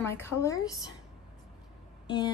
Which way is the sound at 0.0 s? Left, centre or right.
Centre.